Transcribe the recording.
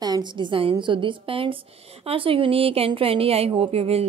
pants design. So these pants are so unique and trendy. I hope you will